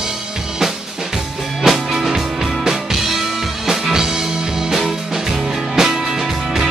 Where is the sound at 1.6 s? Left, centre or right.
Centre.